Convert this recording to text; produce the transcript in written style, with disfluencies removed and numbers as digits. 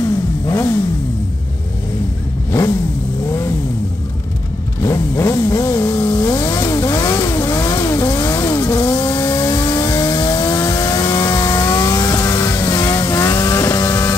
(no speech)